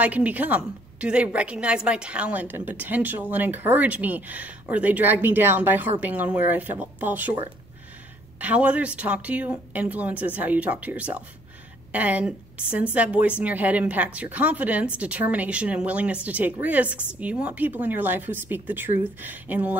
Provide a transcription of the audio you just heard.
I can become? Do they recognize my talent and potential and encourage me, or do they drag me down by harping on where I fall short? How others talk to you influences how you talk to yourself. And since that voice in your head impacts your confidence, determination, and willingness to take risks, you want people in your life who speak the truth in love.